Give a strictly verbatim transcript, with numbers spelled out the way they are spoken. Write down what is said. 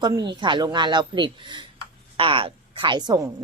ก็มีค่ะ โรงงานเราผลิต อ่าขายส่ง